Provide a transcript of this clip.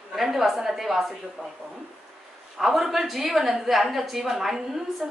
இரண்டு வசனத்தை வாசித்து பார்ப்போம். அவருக்குள் ஜீவன் இருந்தது, அந்த ஜீவன் மனுஷன்.